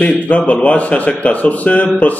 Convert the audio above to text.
इतना बलवान शासक था। सबसे